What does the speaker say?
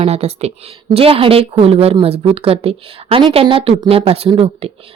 असते, जे हाडे खोलवर मजबूत करते आणि त्यांना तुटण्यापासून रोखते.